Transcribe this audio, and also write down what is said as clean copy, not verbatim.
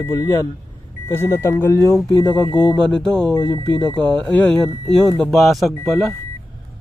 Niyan. Kasi natanggal yung pinaka goma nito o yung pinaka, ayun, nabasag pala.